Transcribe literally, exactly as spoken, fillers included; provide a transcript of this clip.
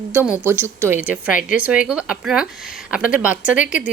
একদম উপযুক্ত হয়ে যে ফ্রাইড রাইস হয়ে গেলো। আপনারা আপনাদের বাচ্চাদেরকে।